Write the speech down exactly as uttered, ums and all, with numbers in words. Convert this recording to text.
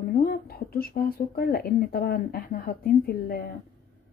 تعملوها ما تحطوش فيها سكر، لأن طبعا إحنا حاطين في.